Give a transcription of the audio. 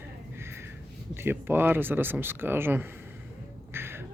Тут є пар, зараз вам скажу.